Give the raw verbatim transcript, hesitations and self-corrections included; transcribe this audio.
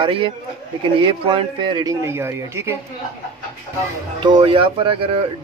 आ रही है, लेकिन ये पॉइंट पे रीडिंग नहीं आ रही है, ठीक है। तो यहाँ पर अगर।